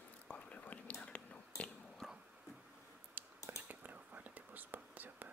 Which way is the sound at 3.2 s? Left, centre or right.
Right.